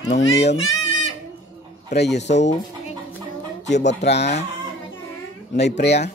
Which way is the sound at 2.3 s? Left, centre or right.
Left.